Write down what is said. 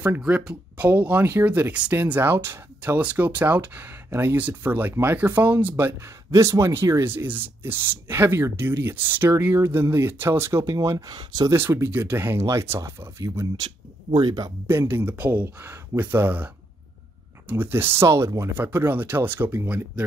Different grip pole on here that extends out, telescopes out, and I use it for like microphones, but this one here is heavier duty. It's sturdier than the telescoping one, so this would be good to hang lights off of. You wouldn't worry about bending the pole with this solid one. If I put it on the telescoping one,